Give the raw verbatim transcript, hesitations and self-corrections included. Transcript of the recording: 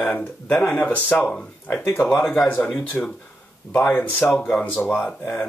And then I never sell them. I think a lot of guys on YouTube buy and sell guns a lot, and